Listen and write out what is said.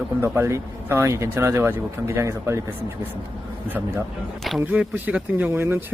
조금 더 빨리 상황이 괜찮아져가지고 경기장에서 빨리 뵀으면 좋겠습니다. 감사합니다. 광주FC 같은 경우에는.